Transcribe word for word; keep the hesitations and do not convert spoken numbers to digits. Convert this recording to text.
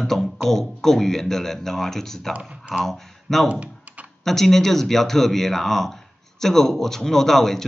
懂 Go Go 语言的人的话就知道了。好，那我那今天就是比较特别了啊，这个我从头到尾就。